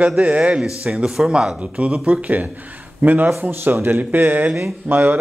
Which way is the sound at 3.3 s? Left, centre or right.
Right.